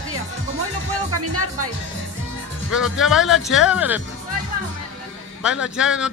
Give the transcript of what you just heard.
Pero como hoy no puedo caminar, bailo. Pero usted baila chévere. Baila chévere. No.